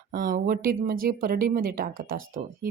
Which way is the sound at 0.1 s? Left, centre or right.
Right.